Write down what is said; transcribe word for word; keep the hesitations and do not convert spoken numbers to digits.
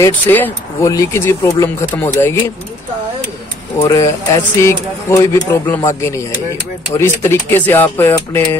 से वो लीकेज की प्रॉब्लम खत्म हो जाएगी और ऐसी कोई भी प्रॉब्लम आगे नहीं आएगी। और इस तरीके से आप अपने।